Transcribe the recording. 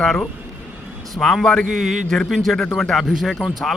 స్వామివారికి జరిపించేటటువంటి అభిషేకం చాలా.